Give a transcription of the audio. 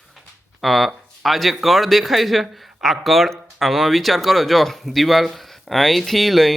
આ જે કળ દેખાય છે, આ કળ, આમાં વિચાર કરો, જો દિવાલ અહીંથી લઈ.